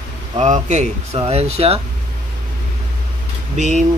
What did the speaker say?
Okay, so ayan siya. Beam.